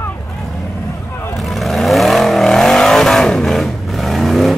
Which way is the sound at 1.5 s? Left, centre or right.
Centre.